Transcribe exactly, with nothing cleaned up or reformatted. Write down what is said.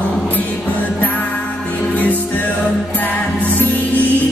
Give a damn if you still can see.